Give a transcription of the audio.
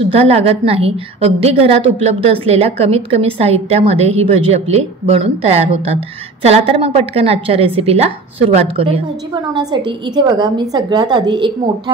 सुद्धा लागत नाही. अगदी घरात उपलब्ध असलेल्या कमीत कमी साहित्यामध्ये ही भजी आपली बनून तयार होतात. चला तर मग पटकन आजच्या रेसिपीला सुरुवात करूया. भजी बनवण्यासाठी इथे बघा, मी सगळ्यात आधी एक मोठ्या